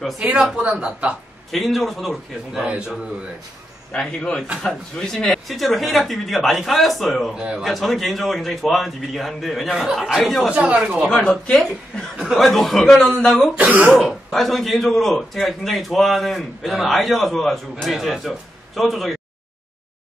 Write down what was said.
헤이락보단 낫다. 개인적으로 저도 그렇게 생각합니다. 네, 저도 네. 야, 이거 다 조심해. 실제로 헤이락 DVD가 많이 까였어요. 그러니까 네, 맞아요. 저는 개인적으로 굉장히 좋아하는 DVD긴 한데 왜냐면 아이디어가 복장하는 거 봐. 이걸 넣게? 아니, 너 이걸 넣는다고? 아니 저는 개인적으로 제가 굉장히 좋아하는, 왜냐면 아이디어가 좋아가지고. 근데 이제 저기.